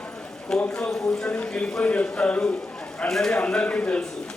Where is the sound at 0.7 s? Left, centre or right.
Centre.